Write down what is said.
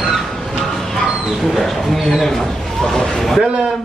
Itu gak ngene, Mas. Dalam.